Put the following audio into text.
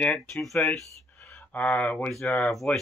Dent, Two-Face, was voiced.